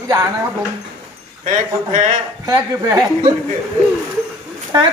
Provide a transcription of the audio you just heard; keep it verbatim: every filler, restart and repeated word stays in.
อย่างนะครับผม แพ้คือแพ้ แพ้คือแพ้ แพ้